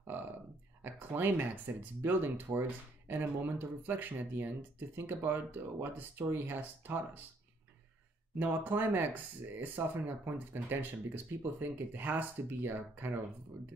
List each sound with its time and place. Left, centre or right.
0.8 s speech: right
8.4 s speech: right